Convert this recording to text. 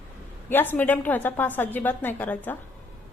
Gas medium ठेवायचा, fast अजिबात नाही करायचा.